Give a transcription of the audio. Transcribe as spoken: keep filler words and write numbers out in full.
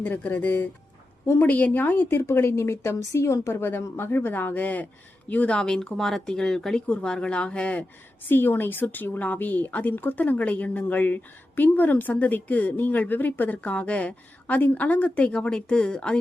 இருக்கிறது. உம்முடைய நியாய தீர்ப்புகளின் நிமித்தம் சீயோன் பர்வதம் மகிழ்வதாக. யூதாவின் குமாரத்திகள் களி கூர்வார்களாக. சீயோனை சுற்றி உலாவி அதன் கொத்தளங்களை எண்ணுங்கள். பின்வரும் சந்ததிக்கு நீங்கள் விவரிப்பதற்காக அதன் அலங்கத்தை கவனித்து அதன்.